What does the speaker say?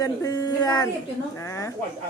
พื่อนๆนะ